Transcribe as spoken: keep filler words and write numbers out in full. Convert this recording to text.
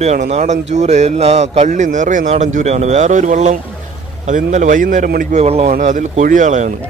നാടൻ ചൂര, എല്ലാ കള്ളി നിറയെ നാടൻ ചൂരയാണ്. വേറെ ഒരു വള്ളം, അത് ഇന്നലെ വൈകുന്നേരം മണിക്ക് പോയ വള്ളമാണ്, അതിൽ കൊഴിയാളയാണ്.